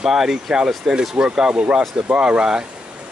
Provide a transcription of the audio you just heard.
Body calisthenics workout with Rastafari.